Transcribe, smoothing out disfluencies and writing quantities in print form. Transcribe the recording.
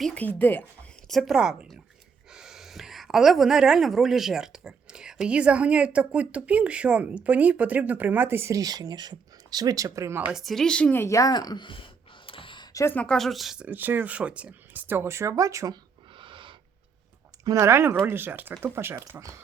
Пік йде. Це правильно. Але вона реально в ролі жертви. Її заганяють в такий тупік, що по ній потрібно прийматись рішення, щоб швидше приймались ці рішення. Я, чесно кажучи, в шоці з того, що я бачу. Вона реально в ролі жертви, тупа жертва.